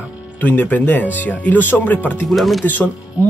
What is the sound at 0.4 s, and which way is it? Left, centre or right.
Speech, left.